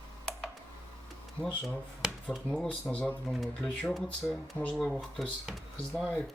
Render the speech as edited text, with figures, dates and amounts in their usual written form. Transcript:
Нажав, вернулось назад в меню. Для чого це? Можливо, хтось знає.